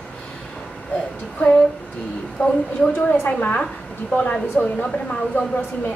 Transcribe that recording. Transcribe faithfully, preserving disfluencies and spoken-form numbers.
အဲဒီခွဲဒီဘုံအရိုးကျိုးတဲ့ site မှာဒီပေါ်လာပြီဆိုရင်တော့ပထမဦးဆုံး proximal.